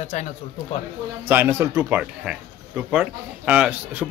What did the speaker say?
China sole two part. China sole two part, হ্যাঁ, two part.